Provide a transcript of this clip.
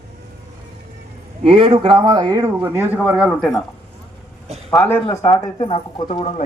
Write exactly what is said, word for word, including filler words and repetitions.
ఏడు గ్రామాల, ఏడు నియోజకవర్గాలు ఉంటాయి నాకు. పాలేరులో స్టార్ట్ అయితే నాకు కొత్తగూడెంలో.